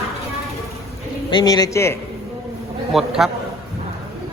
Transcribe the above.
ไม่มีเลยเจ้ หมดครับ